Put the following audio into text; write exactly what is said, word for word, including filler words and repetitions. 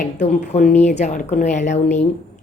একদম ফোন নিয়ে যাওয়ার কোনো অ্যালাউ নেই।